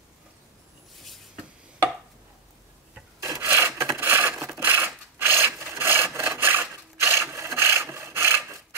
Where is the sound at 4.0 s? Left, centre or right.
Right.